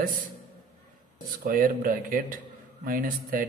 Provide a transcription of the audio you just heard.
Square bracket minus 30.